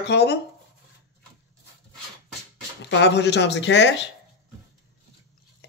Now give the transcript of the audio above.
Call them. 500 times the cash.